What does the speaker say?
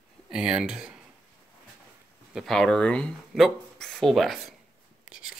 And the powder room. Nope, full bath. Just